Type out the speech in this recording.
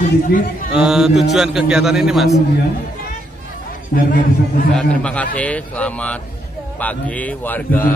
Tujuan kegiatan ini, Mas? Ya, terima kasih. Selamat pagi warga.